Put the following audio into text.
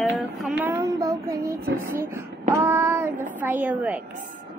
Come on balcony to see all the fireworks.